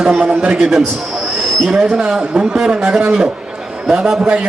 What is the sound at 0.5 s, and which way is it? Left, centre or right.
A man's voice, centre.